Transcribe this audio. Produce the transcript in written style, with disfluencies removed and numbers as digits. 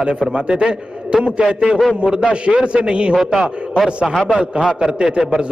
फरमाते थे, तुम कहते हो मुर्दा शेर से नहीं होता, और सहाबा कहा करते थे।